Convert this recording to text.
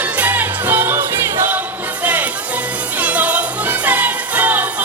Ручечку, білу хустечку, білу хустечку.